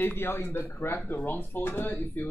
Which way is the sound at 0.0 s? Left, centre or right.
Left.